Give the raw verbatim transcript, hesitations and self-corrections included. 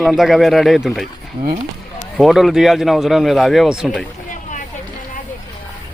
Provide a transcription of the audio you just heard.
అంతా అవే రెడీ అవుతుంటాయి. ఫోటోలు తీయాల్సిన అవసరం లేదు, అవే వస్తుంటాయి.